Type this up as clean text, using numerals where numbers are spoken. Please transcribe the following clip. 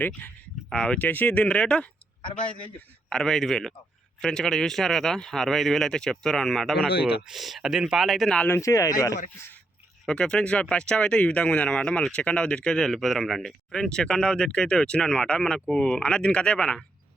వచ్చేసి దీని రేటు? 65,000 చెప్పు. 65,000. ఫ్రెండ్స్, ఇక్కడ చూసినారు కదా, 65,000 అయితే చెప్తారు అనమాట మనకు. దీని పాలు అయితే 4 నుంచి 5 వరకు. Okay friends, first half అయితే ఈ విధంగా ఉందన్నమాట. మళ్ళీ సెకండ్ హాఫ్ దగ్గరికి అయితే వెళ్ళిపోదాం రండి. Friends, second half దగ్గరికి అయితే వచ్చిందనమాట మనకు. అన్న, దీనికి అదే పనా?